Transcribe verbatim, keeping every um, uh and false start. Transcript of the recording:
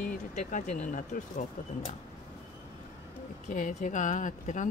때까지는 놔둘 수가 없거든요. 이렇게 제가 베란다.